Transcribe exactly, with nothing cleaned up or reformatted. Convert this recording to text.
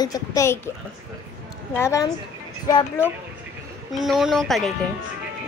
सकता है क्या? यहाँ पर हम सब लोग नो नो करेंगे।